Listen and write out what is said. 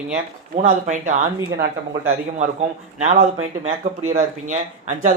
மூணாவது பாயிண்ட் ஆன்மீக நாட்டம் உங்கள்கிட்ட அதிகமாக இருக்கும். நாலாவது பாயிண்ட் மேக்கப் பிரியராக இருப்பீங்க. அஞ்சாவது